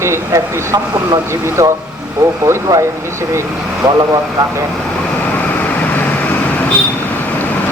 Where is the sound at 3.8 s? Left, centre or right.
Right.